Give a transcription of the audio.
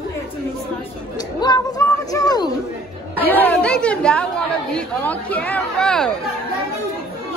What was wrong with you? Yeah, they did not want to be on camera.